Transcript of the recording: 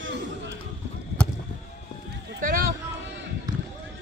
Portero.